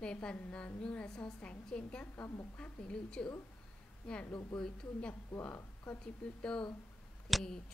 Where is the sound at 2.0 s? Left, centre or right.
Left.